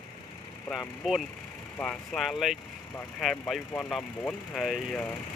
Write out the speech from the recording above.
9បាទស្លាកលេខបាទខែ8 2019ហើយ។